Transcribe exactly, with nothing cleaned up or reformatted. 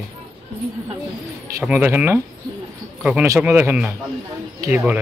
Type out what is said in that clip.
স্বপ্ন দেখেন না? কখনো স্বপ্ন দেখেন না? কি বলেন?